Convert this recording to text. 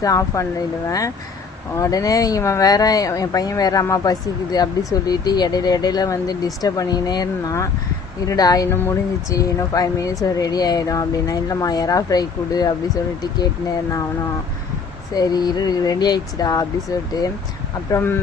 Of பண்ணிடுவேன். உடனே இவன் வேறு, என் பையன் வேறு, அம்மா பசிக்குது அப்படி சொல்லிட்டு இடையில இடையில வந்து டிஸ்டர்ப் பண்ணிக்கினே இருந்தான். இருடா இன்னும் முடிஞ்சிச்சு, இன்னும் 5 மினிட்ஸ் ரெடி ஆகிடும் அப்படின்னா, இல்லைம்மா எறா ஃப்ரை கொடு அப்படி சொல்லிட்டு கேட்டுனே இருந்தான் அவனும். சரி இரு ரெடி ஆயிடுச்சுடா அப்படி சொல்லிட்டு அப்புறம்.